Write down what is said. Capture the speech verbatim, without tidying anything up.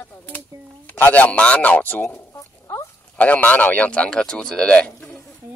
它叫玛瑙珠，好像玛瑙一样长一颗珠子，对不对？